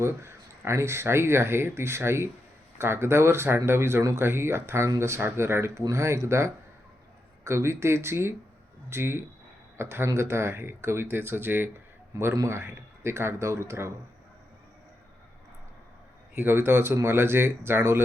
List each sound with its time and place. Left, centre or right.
0.0 s speech: right
12.1 s a man's voice: right
16.3 s speech: right